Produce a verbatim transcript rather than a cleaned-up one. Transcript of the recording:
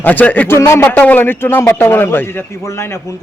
আচ্ছা, একটু নাম্বারটা বলেন, একটু নাম্বারটা বলেন ভাই। ট্রিপল নাইনে ফোন।